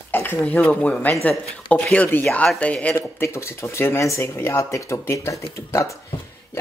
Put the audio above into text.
Echt zijn heel veel mooie momenten op heel die jaar dat je eigenlijk op TikTok zit. Want veel mensen zeggen van ja, TikTok dit, dat, TikTok dat. Ja.